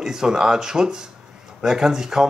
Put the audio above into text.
Ist so eine Art Schutz und er kann sich kaum